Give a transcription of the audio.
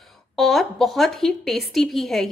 और बहुत ही टेस्टी भी है।